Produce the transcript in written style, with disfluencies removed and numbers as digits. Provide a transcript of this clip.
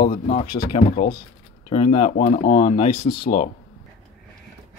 All the noxious chemicals. Turn that one on nice and slow.